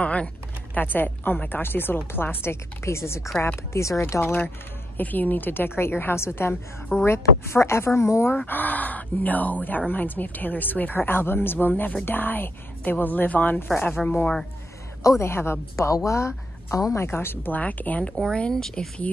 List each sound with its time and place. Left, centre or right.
0.0 s typing: left
0.7 s speech: left
3.5 s speech: left
4.2 s speech: left
4.9 s speech: left
8.5 s speech: left
15.0 s speech: left
15.7 s speech: left
17.5 s speech: left
18.0 s speech: centre